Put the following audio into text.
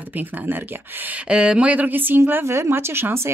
Piękna energia. Moje drogie single, wy macie szansę.